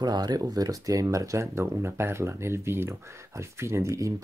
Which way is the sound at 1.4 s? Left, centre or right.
Right.